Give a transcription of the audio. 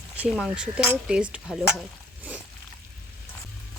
সেই মাংসতে আরও টেস্ট ভালো হয়।